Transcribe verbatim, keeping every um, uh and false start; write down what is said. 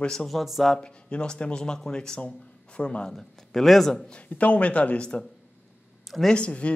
Conversamos no WhatsApp e nós temos uma conexão formada. Beleza? Então, mentalista, nesse vídeo